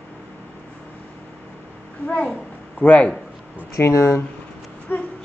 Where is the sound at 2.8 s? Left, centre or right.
Left.